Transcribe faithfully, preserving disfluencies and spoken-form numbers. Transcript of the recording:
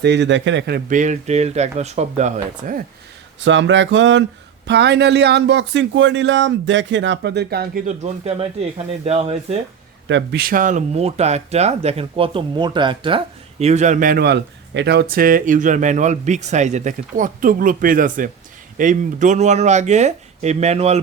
এই যে দেখেন, এখানে বেল্ট টেল্ট একদম সব দেওয়া হয়েছে। হ্যাঁ, সো আমরা এখন ফাইনালি আনবক্সিং করে নিলাম। দেখেন, আপনাদের কাঙ্ক্ষিত ড্রোন ক্যামেরাটি এখানে দেওয়া হয়েছে। এটা বিশাল মোটা একটা, দেখেন কত মোটা একটা ইউজার ম্যানুয়াল। এটা হচ্ছে user manual, big সাইজের। দেখেন কতগুলো পেজ আছে। এই ড্রোন ওয়ানোর আগে এই ম্যানুয়াল।